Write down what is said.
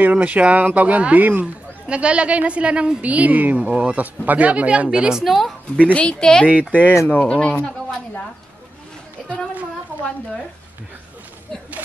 Mayroon na siyang, ang tawag yan, beam. Naglalagay na sila ng beam. Beam, oo. Tapos pader na yan. Grabe, ang bilis, ganun. no? Bilis. Day 10? Day 10, oo. Ito na yung nagawa nila. Ito naman mga ka-wonder.